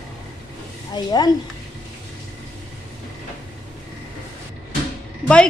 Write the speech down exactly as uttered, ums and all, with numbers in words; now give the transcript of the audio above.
Ayan. Bye.